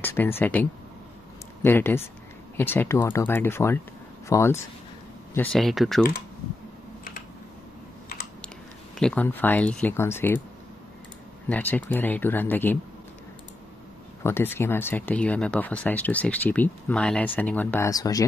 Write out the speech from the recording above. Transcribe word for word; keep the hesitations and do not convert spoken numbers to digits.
Spin setting. There it is. It's set to auto by default, false. Just set it to true. Click on file, click on save. That's it, we are ready to run the game. For this game, I've set the U M A buffer size to six G B. My A L I is running on BIOS version.